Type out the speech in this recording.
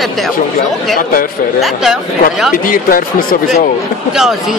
Der darf schon, gell? Das darf er, ja. Das darf er, ja. Bei dir darf man sowieso. Ja, sicher.